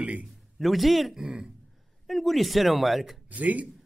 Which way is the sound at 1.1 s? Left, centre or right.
Centre.